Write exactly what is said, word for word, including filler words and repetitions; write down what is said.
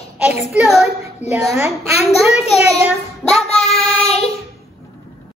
Explore, learn and grow together. Bye bye.